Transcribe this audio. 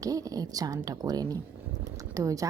চানটা করে নিই। তো যা।